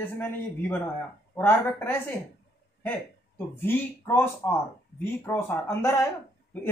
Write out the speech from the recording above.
जैसे मैंने ये v बनाया और are vector ऐसे है तो v cross r अंदर आएगा, तो।